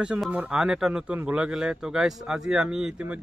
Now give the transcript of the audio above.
মোৰ আন এটা নতুন ব্লগলে। তো গাইজ, আজি আমি ইতিমধ্যে।